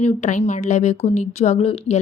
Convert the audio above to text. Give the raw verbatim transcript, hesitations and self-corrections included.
ನೀವು ಟ್ರೈ ಮಾಡಲೇಬೇಕು ನಿಜವಾಗ್ಲೂ.